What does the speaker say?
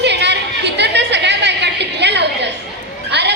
घेणार? इथं तर सगळ्या बायका टिकल्या लावत्यास. अरे.